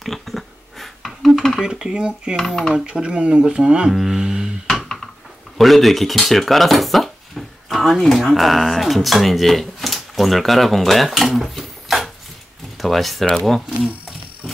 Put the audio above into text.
평소도 이렇게 해먹지, 엄마가 조리 먹는 것은. 원래도 이렇게 김치를 깔았었어? 아니, 안 깔았어. 아, 김치는 이제 오늘 깔아본 거야? 응. 더 맛있으라고? 응.